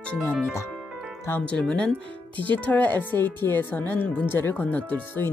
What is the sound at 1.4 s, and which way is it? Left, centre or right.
A woman's voice, centre.